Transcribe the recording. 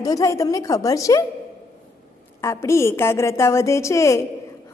થાય તમને ખબર છે? આપણી એકાગ્રતા વધે છે.